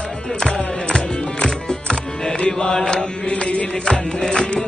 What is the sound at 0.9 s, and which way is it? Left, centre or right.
Music, centre.